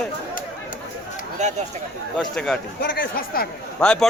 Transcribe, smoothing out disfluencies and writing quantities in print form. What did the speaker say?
10 টাকা আটি। ভাই।